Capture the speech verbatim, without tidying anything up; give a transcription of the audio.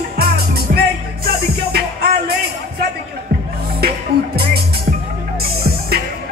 Suado, vem, sabe que eu vou além, sabe que eu sou o trem.